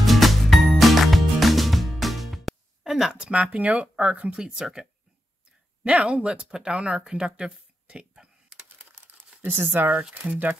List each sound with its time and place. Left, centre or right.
0.0 s music: centre
3.2 s speech: right
4.4 s speech: centre
5.9 s speech: right
9.6 s speech: right